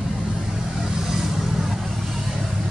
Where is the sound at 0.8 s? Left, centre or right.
Centre.